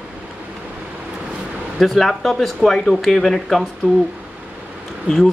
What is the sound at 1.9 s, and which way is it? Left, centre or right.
Speech, centre.